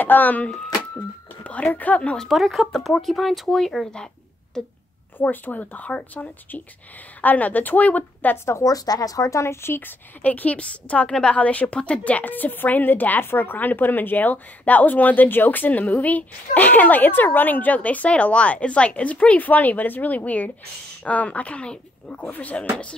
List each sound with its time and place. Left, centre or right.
0.0 s speech: left
2.1 s speech: centre
3.4 s speech: centre
5.2 s speech: left
9.6 s speech: left
10.2 s speech: left
12.3 s speech: left
13.3 s speech: left
19.3 s speech: left
22.2 s speech: left
22.6 s speech: left